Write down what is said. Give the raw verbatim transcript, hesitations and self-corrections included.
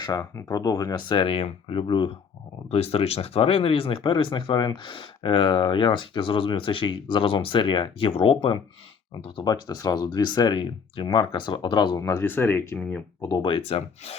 Ну, продовження серії "Люблю доісторичних тварин різних, первісних тварин". Е, я, наскільки зрозумів, це ще й заразом серія Європи. Тобто, бачите, сразу дві серії. І марка одразу на дві серії, які мені подобаються.